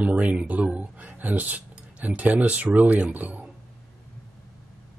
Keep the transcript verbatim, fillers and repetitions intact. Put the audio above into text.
Ultramarine blue, and, and ten is cerulean blue.